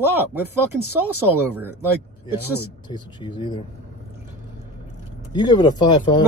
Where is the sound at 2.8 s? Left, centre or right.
Centre.